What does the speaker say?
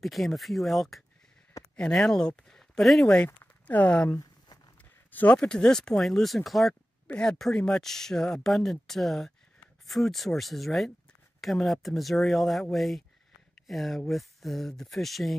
Became a few elk and antelope. But anyway, so up until this point, Lewis and Clark had pretty much abundant food sources, right? Coming up the Missouri all that way with the fishing.